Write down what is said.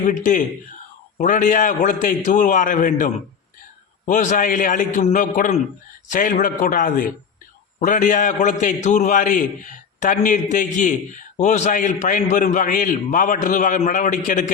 விட்டு உடனடியாக குளத்தை தூர்வார வேண்டும். விவசாயிகளை அழிக்கும் நோக்குடன் செயல்படக்கூடாது. உடனடியாக குளத்தை தூர்வாரி தண்ணீர் தேக்கி விவசாயிகள் பயன்பெறும் வகையில் மாவட்ட நிர்வாகம் நடவடிக்கை எடுக்க.